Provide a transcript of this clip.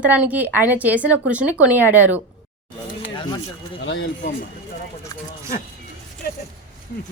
ఆయన చేసిన కృషిని కొనియాడారు. అలాగే వెళ్ళిపోమ్మా.